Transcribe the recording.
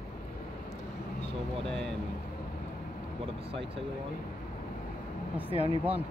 So what other sites are you on? That's the only one.